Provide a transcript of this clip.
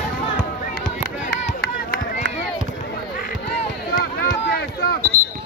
Stop, stop.